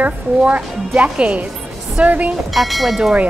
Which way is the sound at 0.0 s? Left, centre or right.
Right.